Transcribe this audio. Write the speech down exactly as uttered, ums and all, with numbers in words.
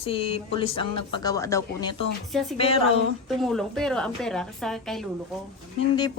Si pulis ang nagpagawa daw po nito. Siya siguro Pero- ang tumulong, pero ang pera sa kay lulo ko. Hindi po.